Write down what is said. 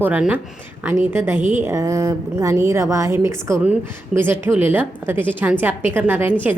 पोरांना. आणि इथं दही आणि रवा हे मिक्स करून भिजत ठेवलेलं. आता त्याचे छानसे आप्पे करणार आहे आणि.